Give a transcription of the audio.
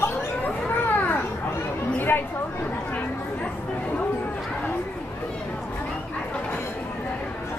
I told you the kangaroo.